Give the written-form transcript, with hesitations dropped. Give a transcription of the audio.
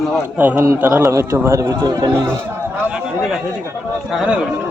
এখন দাঁড়ালাম একটু বাইরের ভিডিওটা নিয়ে।